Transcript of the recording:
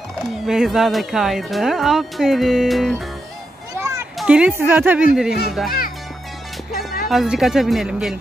Beyza da kaydı. Aferin. Gelin sizi ata bindireyim burada. Azıcık ata binelim gelin.